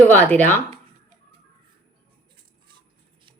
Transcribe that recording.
Thiruvathira.